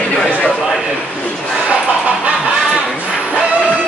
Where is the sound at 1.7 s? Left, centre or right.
Right.